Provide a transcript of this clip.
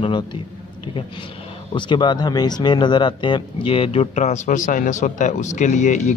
होती है, ठीक है। उसके बाद हमें इसमें नज़र आते हैं ये जो ट्रांसवर्स साइनस होता है उसके लिए ये।